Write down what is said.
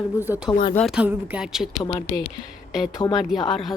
Yanımızda Tomar var. Tabii bu gerçek Tomar değil. Tomar diye.